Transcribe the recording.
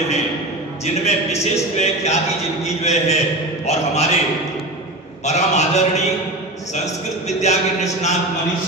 हैं, जिनमें विशेष जो है ख्याति जिनकी जो है, और हमारे परम आदरणीय संस्कृत विद्या के निष्णात मनीषी।